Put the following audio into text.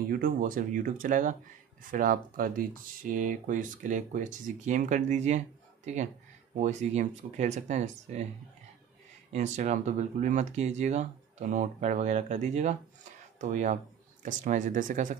YouTube, वो सिर्फ YouTube चलाएगा। फिर आप कर दीजिए कोई उसके लिए कोई अच्छी सी गेम कर दीजिए, ठीक है, वो इसी गेम्स को खेल सकते हैं। जैसे इंस्टाग्राम तो बिल्कुल भी मत कीजिएगा, तो नोट पैड वगैरह कर दीजिएगा। तो ये आप कस्टमाइज़ इधर से कर सकते।